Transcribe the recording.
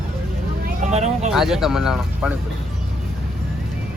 તમારે શું ખાવું? આજે તો મનાણો પાણીપુરી.